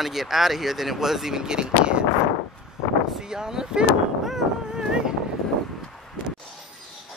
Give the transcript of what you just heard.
To get out of here than it was even getting in. See y'all in a few. Bye.